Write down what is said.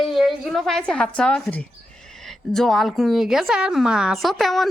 এইগুলো পাইছি হাত চাওয়া করে, জল কমে গেছে আর মাছও তেমন।